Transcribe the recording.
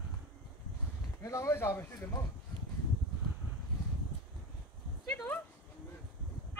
Nge lang lai ja be shi le mo. Shi do.